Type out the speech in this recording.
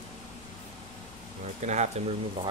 We're gonna have to remove the